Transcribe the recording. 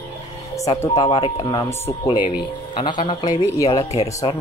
1 Tawarikh 6 Suku Lewi. Anak-anak Lewi ialah Gerson,